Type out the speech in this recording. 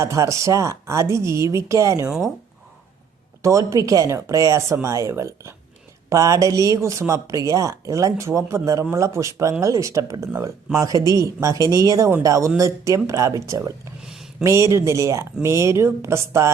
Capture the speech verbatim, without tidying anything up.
ധർഷ, അതിജീവിക്കാനോ തോൽപ്പിക്കാനോ പ്രയാസമായവൾ. പാടലീ കുസുമപ്രിയ, ഇളം ചുവപ്പ് നിറമുള്ള പുഷ്പങ്ങൾ ഇഷ്ടപ്പെടുന്നവൾ. മഹതി, മഹനീയത കൊണ്ട് ഔന്നത്യം പ്രാപിച്ചവൾ. മേരുനിലയ, മേരു പ്രസ്ഥാ.